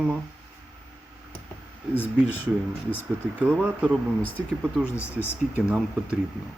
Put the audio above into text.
Збільшуємо із 5 кВт, робимо стільки потужності, скільки нам потрібно.